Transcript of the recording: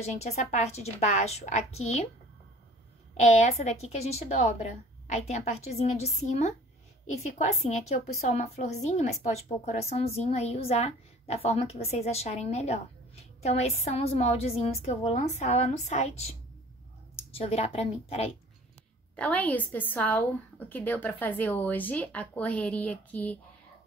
Gente, essa parte de baixo aqui é essa daqui que a gente dobra. Aí tem a partezinha de cima e ficou assim. Aqui eu pus só uma florzinha, mas pode pôr o coraçãozinho aí e usar da forma que vocês acharem melhor. Então, esses são os moldezinhos que eu vou lançar lá no site. Deixa eu virar pra mim, peraí. Então, é isso, pessoal. O que deu pra fazer hoje. A correria aqui.